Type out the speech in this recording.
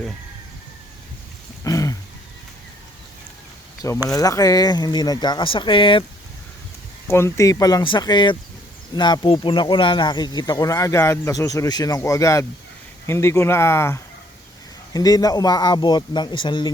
So malalaki, hindi nagkakasakit, konti pa lang sakit, napupuna ko na, nakikita ko na agad, nasusolusyonan ko agad. Hindi na umaabot ng isang linggo.